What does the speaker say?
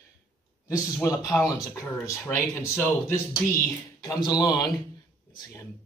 This is where the pollen occurs, right? And so this bee comes along. Let's see, I'm